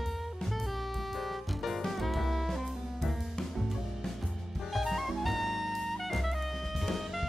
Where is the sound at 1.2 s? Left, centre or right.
Centre.